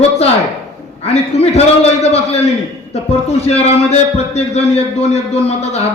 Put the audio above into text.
रोजचा आहे. आणि तुम्ही ठरवलं इथं बसलेली तर परतूर शहरामध्ये प्रत्येक जण एक दोन एक दोन मताचा हात.